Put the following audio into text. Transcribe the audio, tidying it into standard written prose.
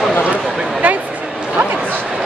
Guys, look.